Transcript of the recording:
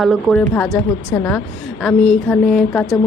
ভালো করে ভাজা হচ্ছে না। আমি এখানে কাঁচামরিচ।